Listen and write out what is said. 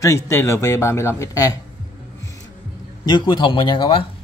TLV 35XE như cuối thùng rồi nha các bác.